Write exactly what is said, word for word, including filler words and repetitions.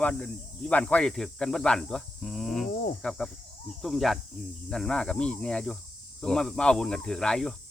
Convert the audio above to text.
ว่าที่บ้านค่อยได้ถือกันเบิดบ้านตัว อืม โอ้ ครับครับซุ่มญาตินั่นมากับมีแหน่อยู่ซุ่มมามาเอาบุญกันถือหลายอยู่